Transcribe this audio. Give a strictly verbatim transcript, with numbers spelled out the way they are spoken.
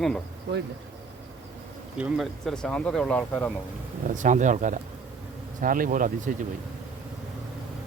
ഉണ്ടോ? പോയില്ല. ഇവൻ ഇച്ചിരി ശാന്തതയുള്ള ആൾക്കാരാന്ന് തോന്നുന്നു. ശാന്ത ആൾക്കാരാണ്. ചാർലി പോലും അതിശയിച്ച് പോയി.